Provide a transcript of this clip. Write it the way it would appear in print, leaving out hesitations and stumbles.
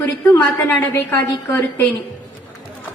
ಕುರಿತು ಮಾತನಾಡಬೇಕಾಗಿ ಕೋರುತ್ತೇನೆ.